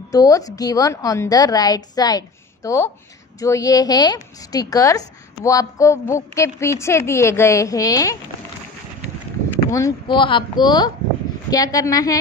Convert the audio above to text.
Those given on the right side. तो जो ये है स्टिकर्स, वो आपको बुक के पीछे दिए गए हैं, उनको आपको क्या करना है?